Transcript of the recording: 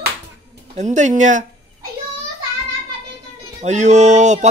എന്താ ഇങ്ങ? അയ്യോ.